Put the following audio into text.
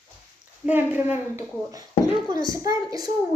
Беремо примерно таку тарілку, насипаємо і сову.